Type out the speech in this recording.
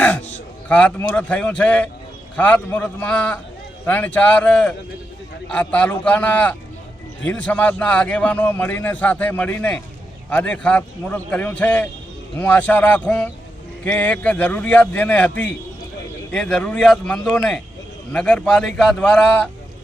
ખાતમુહૂર્ત થયું છે. ખાતમુહૂર્તમાં ત્રણ ચાર આ તાલુકાના ભીલ સમાજના આગેવાનો મળીને, સાથે મળીને આજે ખાતમુહૂર્ત કર્યું છે. હું આશા રાખું કે એક જરૂરિયાત જેને હતી એ જરૂરિયાતમંદોને નગરપાલિકા દ્વારા.